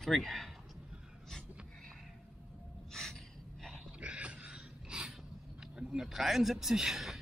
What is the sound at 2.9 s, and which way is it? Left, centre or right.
Gasp, centre.